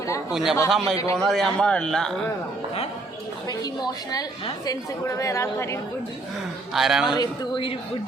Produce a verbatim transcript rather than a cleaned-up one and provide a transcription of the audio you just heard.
കുഞ്ഞപ്പ സമ്മതിക്കുമെന്ന് അറിയാൻ പാടില്ല. Emotional sense കൂടെ വേറെ ആൾക്കാർ ഇരിപ്പുണ്ട്. ആരാണ്? മറയത്ത് പോയി ഇരിപ്പുണ്ട്.